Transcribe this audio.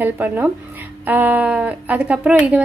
Help பண்ணும். அதுக்கப்புறம் இது.